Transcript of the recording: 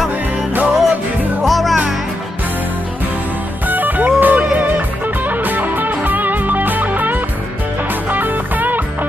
And hold you, all right. Woo, yeah.